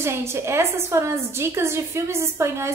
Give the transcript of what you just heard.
Gente, essas foram as dicas de filmes espanhóis.